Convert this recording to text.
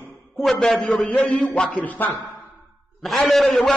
Kuwa baadiyoobay yeeyihiin waa kirishtaanka. Maxaa loo leeyahay? Waa.